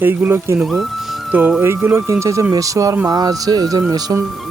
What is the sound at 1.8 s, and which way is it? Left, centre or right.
Speech, right.